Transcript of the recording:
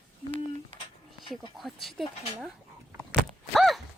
이거 거치대 되나? 아!